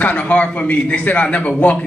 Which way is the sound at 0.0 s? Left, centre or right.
Left.